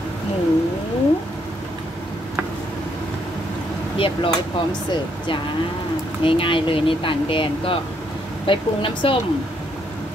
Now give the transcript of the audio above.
หมู เรียบร้อยพร้อมเสิร์ฟจ้า ง่ายๆเลยในต่างแดนก็ไปปรุงน้ำส้ม